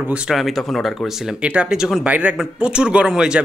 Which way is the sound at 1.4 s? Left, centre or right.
Centre.